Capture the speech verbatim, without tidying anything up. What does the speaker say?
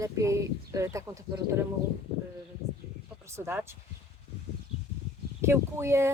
Lepiej taką temperaturę mu po prostu dać. Kiełkuje.